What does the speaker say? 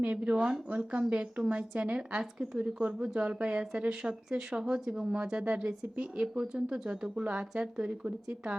Everyone, welcome back to my channel. আজকে তৈরি করব জলপাই আচারের সবচেয়ে সহজ এবং মজাদার রেসিপি। এ পর্যন্ত যতগুলো আচার তৈরি করেছি তার